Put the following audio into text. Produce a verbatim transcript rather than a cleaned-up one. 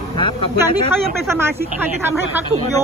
ครับขอบคุณ การที่เขายังเป็นสมาชิกพรรคจะทำให้พรรคถูกโย